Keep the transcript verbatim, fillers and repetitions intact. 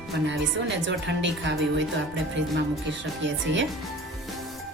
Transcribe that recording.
બનાવીશું ને જો ઠંડી ખાવી હોય તો આપણે ફ્રીજમાં મૂકી શકીએ છીએ.